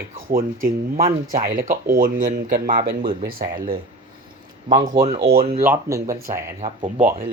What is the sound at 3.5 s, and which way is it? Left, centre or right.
Speech, right.